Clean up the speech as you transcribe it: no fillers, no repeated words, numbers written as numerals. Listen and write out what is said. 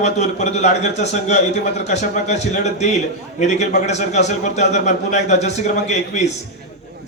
परंतु लाडघरचा संघ इथे मात्र कशा प्रकारची लढत देईल हे देखील बघण्यासारखं असेल. परंतु या दरम्यान पुन्हा एकदा जर्सी क्रमांक 21.